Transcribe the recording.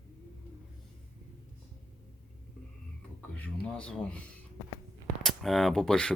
Покажу назву. По-перше,